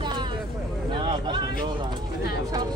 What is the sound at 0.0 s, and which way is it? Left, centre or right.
Vehicle, centre.